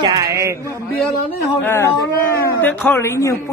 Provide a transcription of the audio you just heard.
Cas twb qhau li nyuag.